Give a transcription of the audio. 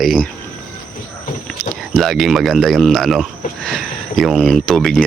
Laging maganda yung ano, yung tubig nila.